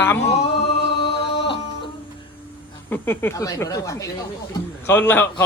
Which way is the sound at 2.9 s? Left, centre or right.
Centre.